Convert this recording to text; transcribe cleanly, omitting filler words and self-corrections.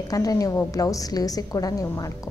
ಯಾಕಂದರೆ ನೀವು ಬ್ಲೌಸ್ ಸ್ಲೀವ್ಸಿಗೆ ಕೂಡ ನೀವು ಮಾಡ್ಕೊ.